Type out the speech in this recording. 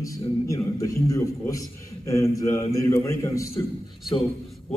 And the Hindu, of course, and Native Americans too. So.